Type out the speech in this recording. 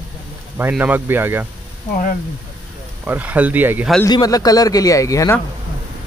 भाई नमक भी आ गया और हल्दी आएगी। हल्दी मतलब कलर के लिए आएगी, है ना?